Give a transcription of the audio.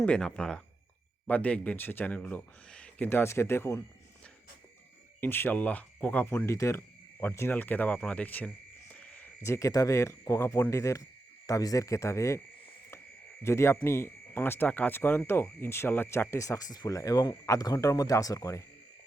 শুনবেন আপনারা বা দেখবেন সে চ্যানেলগুলো। কিন্তু আজকে দেখুন ইনশাআল্লাহ কোকা পণ্ডিতের অরিজিনাল কেতাব আপনারা দেখছেন। যে কেতাবের কোকা পণ্ডিতের তাবিজের কেতাবে যদি আপনি 5টা কাজ করেন তো ইনশাআল্লাহ 4টে সাকসেসফুল হয় এবং আধ ঘন্টার মধ্যে আসর করে।